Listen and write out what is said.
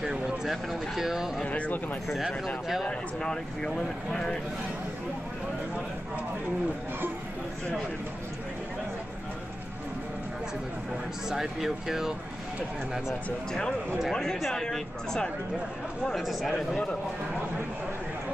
Air will definitely kill. Yeah, it's looking like curtains right now. Definitely kill. That is not it because you got limit. Alright. Ooh. Session. What's he looking for? Side B will kill, and that's it. Down, one hit down air to side B. That's a side B.